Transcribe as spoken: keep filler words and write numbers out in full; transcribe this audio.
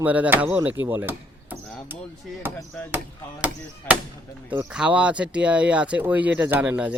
মেরে দেখাবো নাকি বলেন? না, বলছি এখানটায় যে খাওয়া হয়েছে সাইড খাতে নেই। তো খাওয়া আছে, টিয়া ইয়ে আছে, ওই যেটা জানেন না যে।